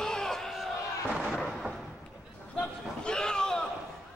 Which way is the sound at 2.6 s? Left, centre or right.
Centre.